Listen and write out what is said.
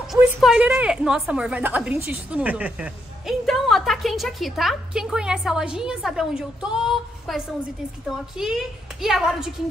O spoiler é... Nossa, amor, vai dar labirintite todo mundo. Então, ó, tá quente aqui, tá? Quem conhece a lojinha sabe aonde eu tô, quais são os itens que estão aqui. E agora o de quem